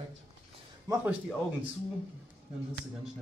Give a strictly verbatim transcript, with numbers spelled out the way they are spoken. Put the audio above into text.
Mach euch die Augen zu, dann hast du ganz schnell.